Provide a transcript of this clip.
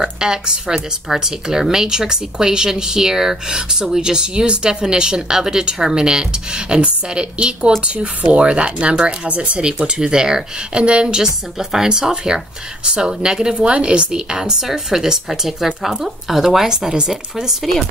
X for this particular matrix equation here. So we just use definition of a determinant and set it equal to 4, that number it has it set equal to there, and then just simplify and solve here. So -1 is the answer for this particular problem. Otherwise, that is it for this video.